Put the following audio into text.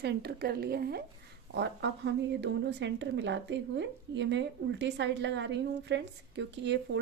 Centre कर लिया है और अब हम ये दोनों सेंटर मिलाते हुए, ये मैं उल्टी साइड लगा रही हूँ फ्रेंड्स, क्योंकि ये फोल्ड।